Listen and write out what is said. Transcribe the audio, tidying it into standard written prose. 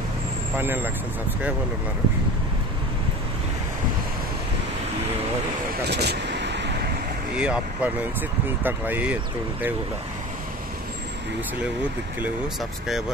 12 లక్షల సబ్స్క్రైబర్లు ఉన్నారు. కష్టం. ఈ అప్పటి నుంచి ఇంత ట్రై చేస్తుంటే కూడా వ్యూస్ లేవు, దిక్కు లేవు, సబ్స్క్రైబర్.